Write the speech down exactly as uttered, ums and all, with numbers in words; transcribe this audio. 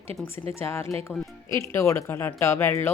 മിക്സിന്റെ ജാറിലേക്ക് ഒന്ന് ഇട്ട് കൊടുക്കണം കേട്ടോ. വെള്ളം.